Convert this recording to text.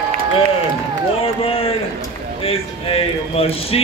Dude, Warbird is a machine.